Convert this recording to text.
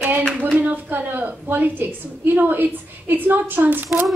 And women of color politics. You know, it's not transformative.